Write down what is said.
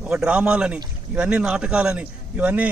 ఒక డ్రామాలని, ఇవన్నీ నాటకాలని, ఇవన్నీ.